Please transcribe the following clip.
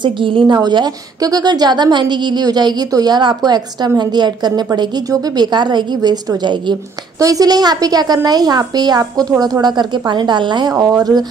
से गीली ना हो जाए, क्योंकि अगर ज़्यादा मेहंदी गीली हो जाएगी तो यार आपको एक्स्ट्रा मेहंदी ऐड करनी पड़ेगी जो कि बेकार रहेगी, वेस्ट हो जाएगी। तो इसीलिए यहाँ पे क्या करना है, यहाँ पे आपको थोड़ा थोड़ा करके पानी डालना है और